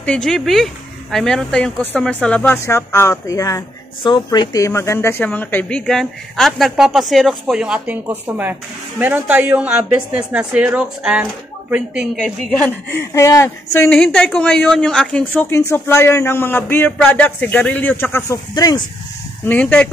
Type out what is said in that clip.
TGB, ay meron tayong customer sa labas. Shout out. Ayan. So pretty. Maganda siya, mga kaibigan. At nagpapa-Xerox po yung ating customer. Meron tayong business na Xerox and printing, kaibigan. Ayan. So hinihintay ko ngayon yung aking soaking supplier ng mga beer products, sigarilyo, tsaka soft drinks. Hinihintay ko.